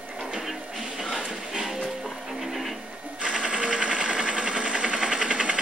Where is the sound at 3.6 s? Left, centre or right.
Right.